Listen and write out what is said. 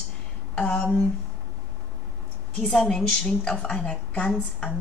Dieser Mensch schwingt auf einer ganz